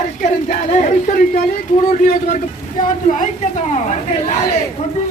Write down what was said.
పరిష్కరించాలి. పరిష్కరించాలి. గూడూరు నియోజకవర్గ విద్యార్థుల ఐక్యత.